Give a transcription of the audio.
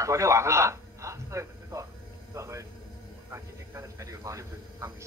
昨天晚上啊，对，我知道。我看今天开的这个方就是他们。